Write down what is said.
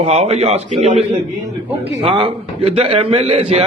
How are you asking him? Okay. The MLA is here.